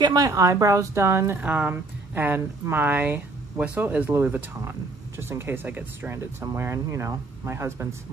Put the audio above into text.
Get my eyebrows done, and my whistle is Louis Vuitton, just in case I get stranded somewhere and, you know, my husband's